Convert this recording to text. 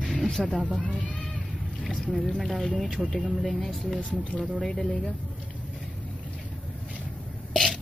सदाबहार, इसमें भी मैं डाल दूँगी। छोटे गमले हैं इसलिए इसमें थोड़ा थोड़ा ही डलेगा।